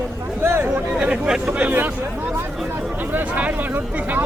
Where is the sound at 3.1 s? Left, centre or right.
Right.